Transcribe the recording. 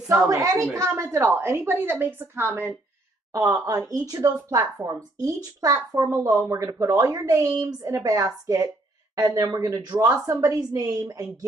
So any comment at all, anybody that makes a comment on each of those platforms, each platform alone, we're going to put all your names in a basket, and then we're going to draw somebody's name and